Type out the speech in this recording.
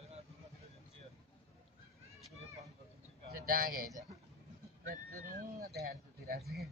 डाँगे हैछ। पुरा तुरुङ्ग देखाएर सुतिरहेको छ।